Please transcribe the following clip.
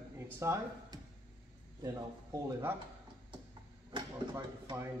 Inside, then I'll pull it up. I'll try to find